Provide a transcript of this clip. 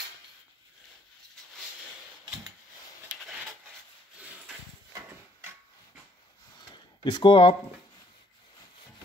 इसको आप